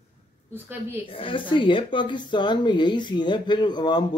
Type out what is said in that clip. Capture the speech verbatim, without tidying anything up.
उसका भी एक सीन था। ऐसे ही है पाकिस्तान में, यही सीन है। फिर अवाम।